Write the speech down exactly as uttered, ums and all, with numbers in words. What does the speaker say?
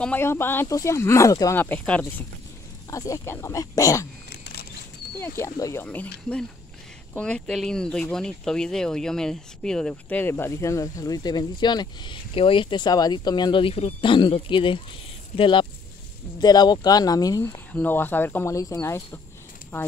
Como ellos van entusiasmados que van a pescar, dicen. Así es que no me esperan. Y aquí ando yo, miren. Bueno, con este lindo y bonito video yo me despido de ustedes, va diciendo el saludito y bendiciones. Que hoy este sabadito me ando disfrutando aquí de, de la, de la bocana, miren. No va a saber cómo le dicen a esto. Ay.